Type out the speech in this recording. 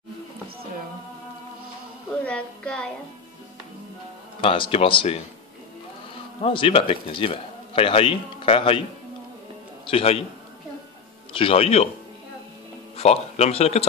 Má hezky vlasy. No, zíve pěkně, zíve. Kaja hají? Kaja hají? Jsi hají? Jo. Jsi hají, jo? Fakt? Já mi se nekecá.